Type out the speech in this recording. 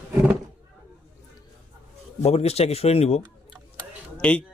Bobbin কেসটাকে সরিয়ে নিব। এই।